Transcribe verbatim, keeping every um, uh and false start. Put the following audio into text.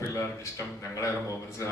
പിള്ളേർക്ക് ഇഷ്ടം ഞങ്ങളുടെ മോമെന്റ്സ്.